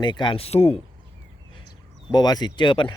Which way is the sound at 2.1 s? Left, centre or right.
Centre.